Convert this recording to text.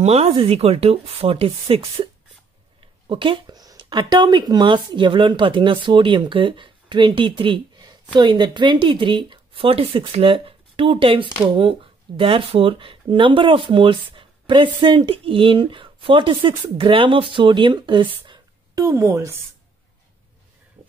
Mass is equal to 46. Okay, atomic mass எவ்வளோன்னு பார்த்தீங்கன்னா சோடியம்க்கு 23. So இந்த 23 46ல 2 times போகும். Therefore number of moles present in 46 gram of sodium is 2 moles.